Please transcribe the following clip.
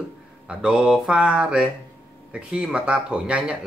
là đô pha rê. Thì khi mà ta thổi nhanh ấy,